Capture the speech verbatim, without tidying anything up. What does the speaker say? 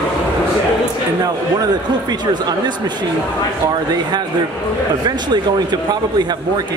And now, one of the cool features on this machine are they have, they're eventually going to probably have more.